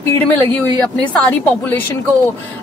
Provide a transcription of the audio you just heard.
Speed में लगी हुई है अपनी सारी पॉपुलेशन को।